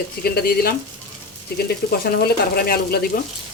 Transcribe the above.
চিকেনটা দিয়ে দিলাম। চিকেনটা একটু কষানো হলে তারপর আমি আলুগুলো দিব।